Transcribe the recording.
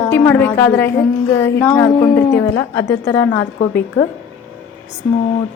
ರೊಟ್ಟಿ ಮಾಡಬೇಕಾದ್ರೆ ಹೆಂಗೆ ಹಿಟ್ಟು ನಾದ್ಕೊಂಡಿರ್ತೀವಲ್ಲ, ಅದೇ ಥರ ನಾದ್ಕೋಬೇಕು ಸ್ಮೂತ್.